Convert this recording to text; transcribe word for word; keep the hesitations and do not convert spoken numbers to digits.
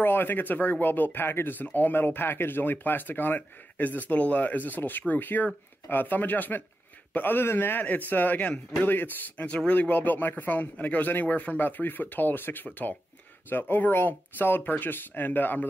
Overall, I think it's a very well-built package. It's an all-metal package. The only plastic on it is this little uh, is this little screw here, uh, thumb adjustment. But other than that, it's uh, again, really, it's it's a really well-built microphone, and it goes anywhere from about three foot tall to six foot tall. So overall, solid purchase, and uh, I'm really